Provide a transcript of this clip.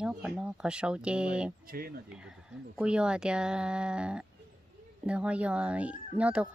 Nyob qhov no qhov saud ces kuj yog tias nws ho yog nyob rau.